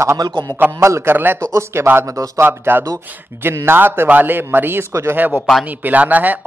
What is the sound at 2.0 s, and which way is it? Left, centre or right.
Speech, right.